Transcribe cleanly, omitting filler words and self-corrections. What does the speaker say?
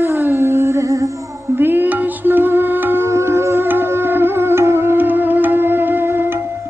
Vishnu.